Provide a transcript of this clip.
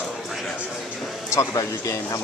Talk about your game, how